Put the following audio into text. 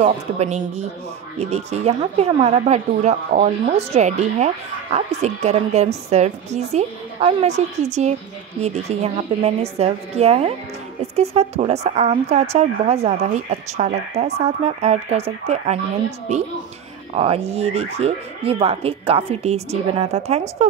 Soft बनेंगी। ये देखिए यहाँ पे हमारा भटूरा ऑलमोस्ट रेडी है। आप इसे गरम गरम सर्व कीजिए और मज़े कीजिए। ये देखिए यहाँ पे मैंने सर्व किया है। इसके साथ थोड़ा सा आम का अचार बहुत ज़्यादा ही अच्छा लगता है। साथ में आप ऐड कर सकते हैं अनियंस भी। और ये देखिए ये वाकई काफ़ी टेस्टी बना था। Thanks for.